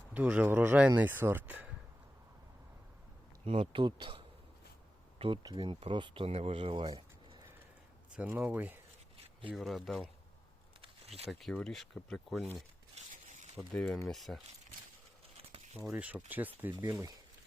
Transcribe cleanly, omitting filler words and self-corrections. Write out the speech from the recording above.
Дуже врожайний сорт. Но тут він просто не виживає. Це новий Юра дав. Дуже такі орішки прикольні. Подивимося. Орішок чистий, білий.